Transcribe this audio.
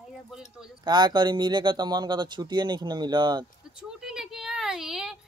बोले तो का करी, मिले का तो मन का तो छुट्टिए नहीं न मिलत। तो छुट्टी लेके आई।